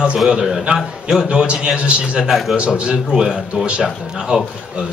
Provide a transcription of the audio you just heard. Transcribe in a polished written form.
左右的人，那有很多今天是新生代歌手，就是入围很多项的，然后。